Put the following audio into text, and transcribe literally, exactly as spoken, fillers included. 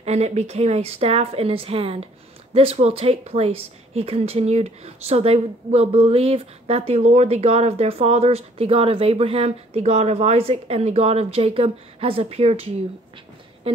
and it became a staff in his hand. This will take place, he continued, so they will believe that the Lord, the God of their fathers, the God of Abraham, the God of Isaac, and the God of Jacob, has appeared to you. And